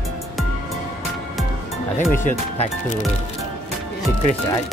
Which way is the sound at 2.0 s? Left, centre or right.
Left.